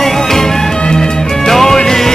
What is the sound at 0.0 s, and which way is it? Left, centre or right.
Music, centre.